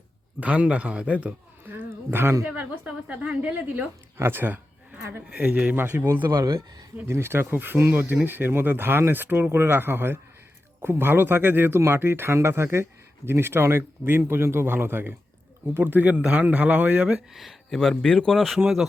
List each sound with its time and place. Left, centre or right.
0.3 s speech: centre
4.2 s a sound: right
5.3 s speech: centre
5.7 s speech: right
6.3 s speech: right
7.1 s speech: right; by 18.9 s centre